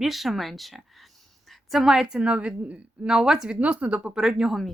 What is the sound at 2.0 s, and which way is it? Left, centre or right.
A woman's voice, right.